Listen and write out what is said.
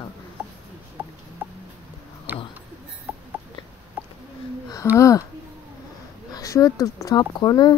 Huh. Shoot the top corner.